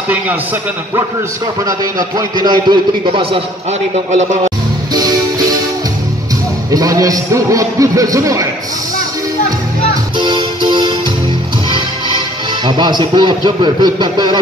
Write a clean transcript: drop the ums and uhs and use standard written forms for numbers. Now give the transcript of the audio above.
Ating second quarter score po natin na 29-23, baba sa 6 ang kalamangan. Ibanez Ducot, good for 2 points. Abase pull up jumper, put back by.